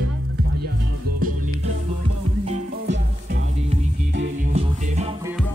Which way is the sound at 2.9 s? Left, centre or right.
Right.